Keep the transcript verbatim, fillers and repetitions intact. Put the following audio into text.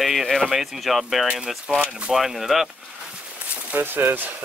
An amazing job burying this blind and blinding it up. This is